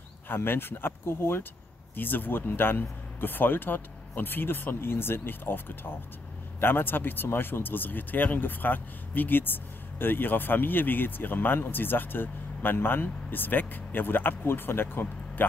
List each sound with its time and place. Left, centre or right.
0.3 s speech: left
2.0 s speech: left